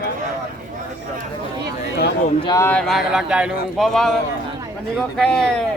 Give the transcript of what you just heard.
ครับผมใช่มาให้กำลังใจลุงเพราะว่า วันนี้ก็แค่